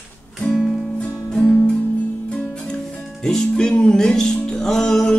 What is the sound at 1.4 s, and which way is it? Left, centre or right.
Music, left.